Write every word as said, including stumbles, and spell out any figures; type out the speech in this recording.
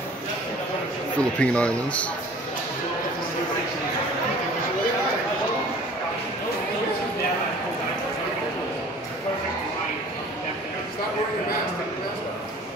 Philippine Islands. Stop wearing your mask. Take your mask off.